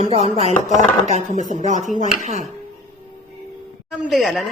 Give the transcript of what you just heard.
ำร้อนไว้แล้วก็ทำการคนผสมรอทิ้งไว้ค่ะ เริ่มเดือดแล้วนะ